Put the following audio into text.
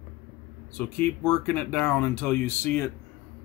So keep working it down until you see it.